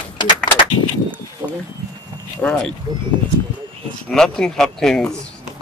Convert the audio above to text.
All right. Nothing happens.